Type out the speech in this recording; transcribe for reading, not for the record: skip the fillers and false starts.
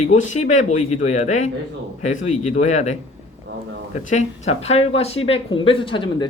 그리고 10의 뭐이기도 해야 돼? 배수. 배수이기도 해야 돼. 그러면 그치? 자, 8과 10의 공배수 찾으면 돼.